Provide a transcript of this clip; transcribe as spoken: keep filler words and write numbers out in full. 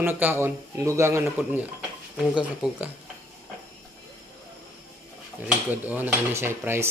Nagkaon, lugangan na pud niya. Hugas na pud ka. Very good oh, naa ni siya price.